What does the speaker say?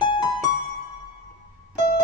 (no speech)